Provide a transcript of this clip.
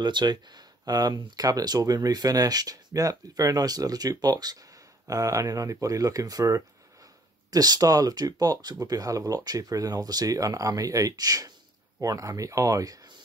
Cabinet's all been refinished. Yeah, very nice little jukebox. And anybody looking for this style of jukebox, it would be a hell of a lot cheaper than obviously an AMI H or an AMI I.